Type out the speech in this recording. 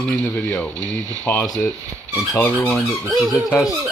The video. We need to pause it and tell everyone that this is a test.